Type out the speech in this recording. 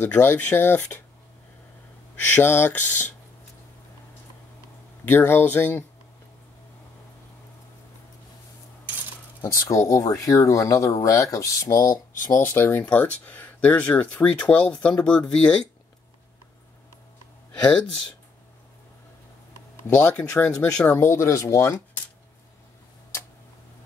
The drive shaft, shocks, gear housing. Let's go over here to another rack of small styrene parts. There's your 312 Thunderbird V8. Heads. Block and transmission are molded as one.